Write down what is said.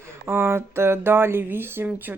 Далі 8.